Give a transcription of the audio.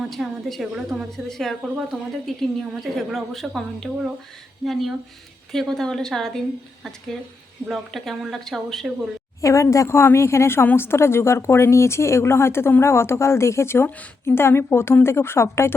আছে আমাদের, সেগুলো তোমাদের সাথে শেয়ার করবো। আর তোমাদের কী কী নিয়ম আছে সেগুলো অবশ্যই কমেন্টে বলো, জানিও। থেকো তাহলে সারাদিন। আজকে ব্লগটা কেমন লাগছে অবশ্যই বলবো। এবার দেখো আমি এখানে সমস্তটা জোগাড় করে নিয়েছি। এগুলো হয়তো তোমরা গতকাল দেখেছো, কিন্তু আমি প্রথম থেকে সবটাই।